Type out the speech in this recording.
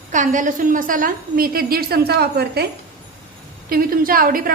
कांदा लसूण मसाला मी इथे 1.5 चमचा वापरते. तुम्ही तुमच्या आवडीप्रमाणे.